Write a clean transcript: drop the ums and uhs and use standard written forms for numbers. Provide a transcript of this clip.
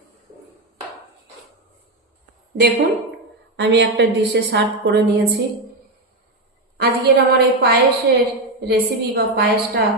দেখুন, আমি একটা ডিশে সার্ভ করে নিয়েছি। আজকের আমার এই পায়েসের রেসিপি বা পায়েসটা।